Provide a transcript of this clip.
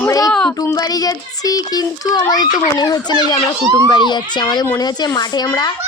আমরা এই কুটুম বাড়ি যাচ্ছি, কিন্তু আমাদের তো মনে হচ্ছে না যে আমরা কুটুম বাড়ি যাচ্ছি, আমাদের মনে হচ্ছে মাঠে আমরা।